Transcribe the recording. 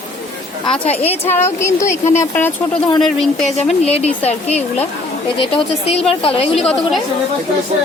আচ্ছা, এছাড়াও কিন্তু এখানে আপনারা ছোট ধরনের রিং পেয়ে যাবেন, লেডিস আর কি এগুলো। এই যে এটা হচ্ছে সিলভার কালার, এগুলি কত করে?